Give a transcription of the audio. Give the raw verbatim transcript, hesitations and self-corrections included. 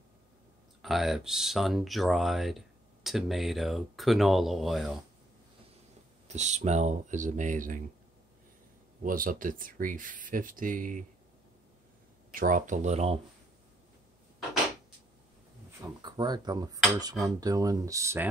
I have sun-dried tomato canola oil. The smell is amazing. Was up to three fifty, dropped a little. If I'm correct, I'm the first one doing salmon.